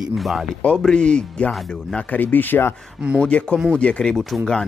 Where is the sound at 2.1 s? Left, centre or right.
Left.